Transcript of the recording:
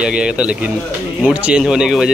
गया था, लेकिन मूड चेंज होने की वजह।